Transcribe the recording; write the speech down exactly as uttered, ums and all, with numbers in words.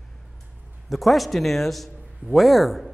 The question is, where